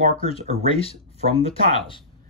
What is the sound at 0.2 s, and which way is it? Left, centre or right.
Speech, centre.